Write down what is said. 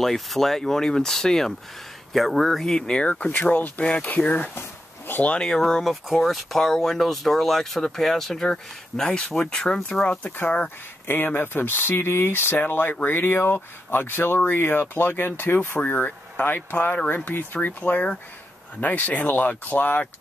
Lay flat, you won't even see them. Got rear heat and air controls back here. Plenty of room, of course. Power windows, door locks for the passenger. Nice wood trim throughout the car. AM, FM, CD, satellite radio, auxiliary plug-in too for your iPod or MP3 player. A nice analog clock.